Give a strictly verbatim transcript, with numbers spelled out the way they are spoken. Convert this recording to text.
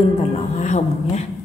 Và lọ hoa hồng nhé.